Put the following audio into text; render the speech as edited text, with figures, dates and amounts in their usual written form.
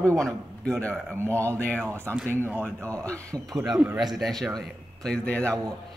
Want to build a mall there or something, or put up a residential place there that will.